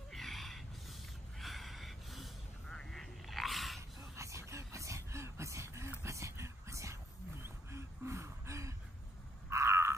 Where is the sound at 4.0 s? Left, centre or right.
Right.